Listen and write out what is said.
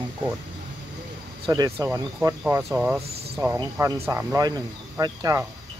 โกศ เสด็จสวรรคตพ.ศ. 2301 พระเจ้า